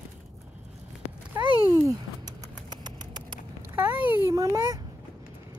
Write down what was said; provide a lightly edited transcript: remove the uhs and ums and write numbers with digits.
Hi. Hi, Mama.